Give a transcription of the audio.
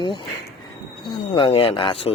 Ano lang yan, aso.